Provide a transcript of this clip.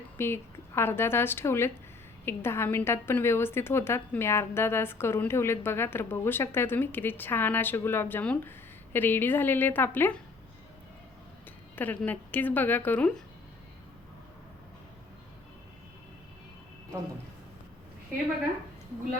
मी अर्धा तास ठेवलेत, एक 10 मिनिटात पण व्यवस्थित होतात. मी अर्धा तास करून ठेवलेत बघा. तर बघू शकताय तुम्ही किती छान असे गुलाबजामुन रेडी झालेले आहेत आपले. तर नक्कीच बघा करून. हे बघा गुलाब.